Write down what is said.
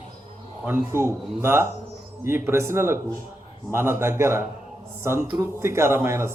అంటూ ఉందా? ఈ ప్రశ్నలకు మన దగ్గర సంతృప్తికరమైన.